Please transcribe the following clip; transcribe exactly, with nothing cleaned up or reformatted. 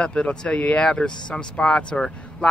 It'll tell you, yeah, there's some spots or